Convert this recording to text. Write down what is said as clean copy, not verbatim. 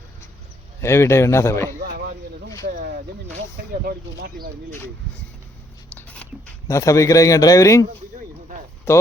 Heavy driver Nathabhai. Nathabhai કરે અહીંયા ડ્રાઈવરિંગ. તો.